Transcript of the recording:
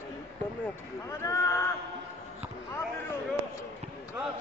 Ne yapıyor?